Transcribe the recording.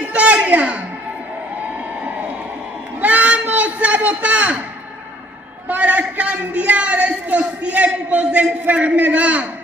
Victoria. Vamos a votar para cambiar estos tiempos de enfermedad.